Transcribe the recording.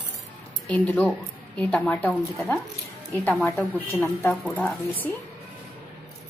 ఇందులో ఈ టమాటా ఉంది కదా, ఈ టమాటా గుజ్జునంతా కూడా వేసి.